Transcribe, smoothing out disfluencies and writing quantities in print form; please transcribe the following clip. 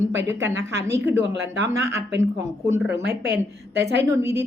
ไปด้วยกันนะคะ นี่คือดวง random นะอาจเป็นของคุณหรือไม่เป็น แต่ใช้ดุลวินิจ